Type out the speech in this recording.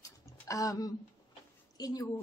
In your